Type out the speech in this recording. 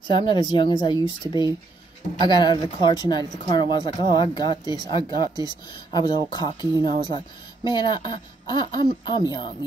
So I'm not as young as I used to be. I got out of the car tonight at the carnival. I was like, oh, I got this. I got this. I was all cocky, you know. I was like, man, I'm young.